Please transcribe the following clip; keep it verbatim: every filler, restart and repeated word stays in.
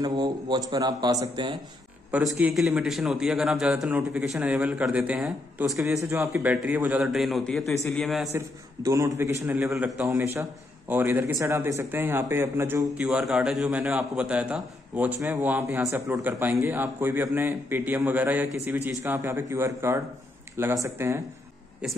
वो वॉच पर आप पा सकते हैं। पर उसकी एक ही लिमिटेशन होती है, अगर आप ज़्यादातर नोटिफिकेशन एनेबल कर देते हैं तो उसकी वजह से जो आपकी बैटरी है वो ज़्यादा ड्रेन होती है। तो इसीलिए मैं सिर्फ दो नोटिफिकेशन एनेबल रखता हूँ हमेशा। और इधर की साइड आप देख सकते हैं यहाँ पे अपना जो Q R card है जो मैंने आपको बताया था वॉच में, वो आप यहाँ से अपलोड कर पाएंगे। आप कोई भी अपने पेटीएम वगैरह या किसी भी चीज़ का आप यहाँ पे Q R card लगा सकते हैं। इसमें।